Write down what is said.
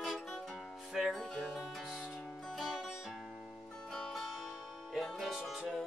Fairy dust and mistletoe.